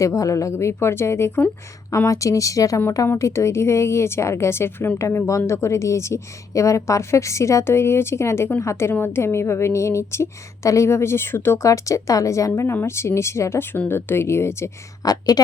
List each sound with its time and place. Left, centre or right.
0.0 s a woman's voice: left
15.0 s speech: left